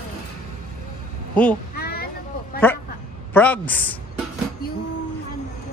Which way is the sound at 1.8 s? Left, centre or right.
Left.